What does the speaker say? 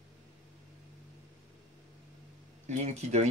Linki do